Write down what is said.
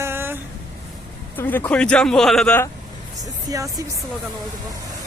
Tabii de koyacağım bu arada. Siyasi bir slogan oldu bu.